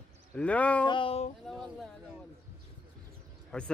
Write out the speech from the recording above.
Hello. هلا والله، هلا والله.